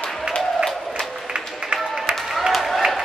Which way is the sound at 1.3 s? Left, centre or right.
Right.